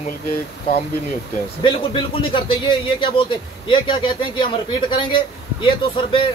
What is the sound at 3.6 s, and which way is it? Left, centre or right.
Speech, centre.